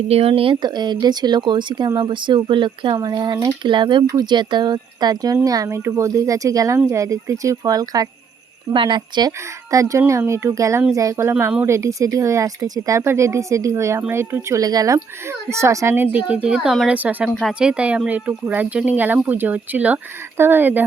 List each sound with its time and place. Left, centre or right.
0.5 s speech: right
2.0 s speech: right
3.0 s speech: right
3.6 s speech: right
4.1 s speech: right
5.4 s speech: right
8.7 s speech: right
9.7 s speech: right
14.6 s speech: right
15.4 s speech: right
16.2 s speech: centre
17.2 s speech: centre; by 20.8 s right